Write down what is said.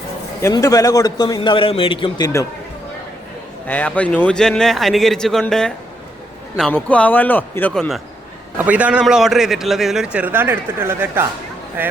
എന്ത് വില കൊടുത്തും ഇന്ന് അവരെ മേടിക്കും, തിന്നും. അപ്പോൾ ന്യൂജനെ അനുകരിച്ചുകൊണ്ട് നമുക്കും ആവാമല്ലോ ഇതൊക്കെ ഒന്ന്. അപ്പോൾ ഇതാണ് നമ്മൾ ഓർഡർ ചെയ്തിട്ടുള്ളത്. ഇതിലൊരു ചെറുതാണ്ട് എടുത്തിട്ടുള്ളത് കേട്ടാ.